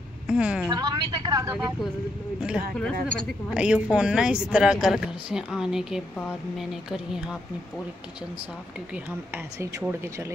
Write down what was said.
Mummy से करा दो बात। यो फोन ना इस तरह कर। घर से आने के बाद मैंने करी यहाँ अपनी पूरी किचन साफ, क्योंकि हम ऐसे ही छोड़ के चले।